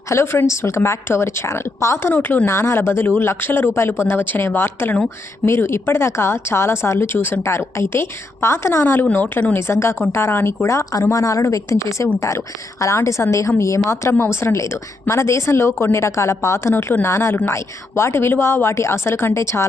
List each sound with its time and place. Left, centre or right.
0.1 s speech: left
2.1 s speech: left
2.5 s speech: left
10.1 s a woman's voice: left